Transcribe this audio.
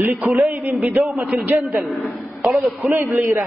Likulaybin bidawmati ljandal, qolada Kulayb la yidhaahdo.